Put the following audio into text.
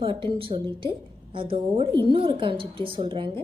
Important சொல்லிட்டு அதோட இன்னொரு கான்செப்டையும் சொல்கிறாங்க.